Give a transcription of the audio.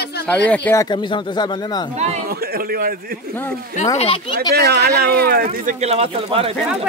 ¿Sabías que esas camisas no te salvan de nada? No, yo le iba a decir. No, nada. Ay, déjala, dice que la va a salvar.